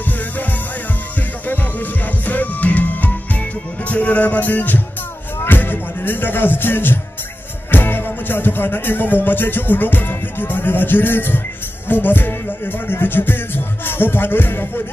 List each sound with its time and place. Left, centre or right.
2.2 s music: left
5.4 s speech: left
7.7 s music: left